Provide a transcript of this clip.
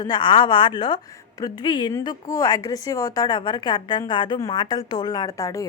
ఆ వార్లో పృథ్వీ ఎందుకు అగ్రెసివ్ అవుతాడో ఎవరికి అర్థం కాదు, మాటలు తోలాడతాడు.